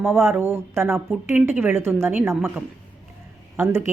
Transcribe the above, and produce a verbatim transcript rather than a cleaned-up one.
అమ్మవారు తన పుట్టింటికి వెళుతుందని నమ్మకం. అందుకే.